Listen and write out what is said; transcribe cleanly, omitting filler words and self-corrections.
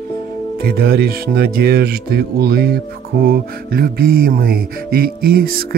Ты даришь надежды улыбку, любимый и искренний.